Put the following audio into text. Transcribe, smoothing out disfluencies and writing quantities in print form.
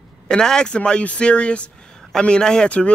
And I asked him, are you serious? I mean, I had to